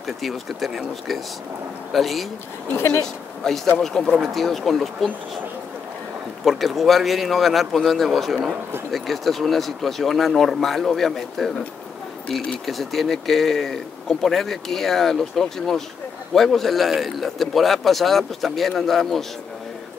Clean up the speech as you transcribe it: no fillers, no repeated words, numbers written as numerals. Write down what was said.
Objetivos que tenemos, que es la liguilla. Entonces, ahí estamos comprometidos con los puntos, porque el jugar bien y no ganar pues no es negocio, ¿no? De que esta es una situación anormal, obviamente, ¿verdad? Y que se tiene que componer de aquí a los próximos juegos. En la temporada pasada pues también andábamos